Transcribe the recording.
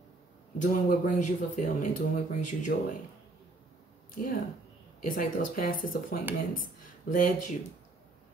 Doing what brings you fulfillment, doing what brings you joy. Yeah. It's like those past disappointments led you.